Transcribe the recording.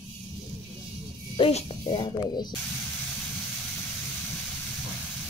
इस तरह में देखिए।